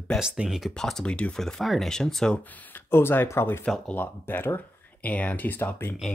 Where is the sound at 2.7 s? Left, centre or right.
Left.